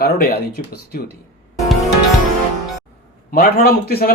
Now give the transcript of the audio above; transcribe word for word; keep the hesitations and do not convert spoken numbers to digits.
कानोडे आदींची उपस्थिती होती. मराठवाडा मुक्तीसंग्राम.